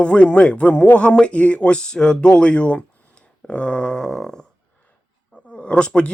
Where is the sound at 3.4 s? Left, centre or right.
Left.